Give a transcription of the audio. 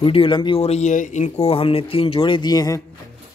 Video लंबी हो रही है। इनको हमने 3 जोड़े दिए हैं।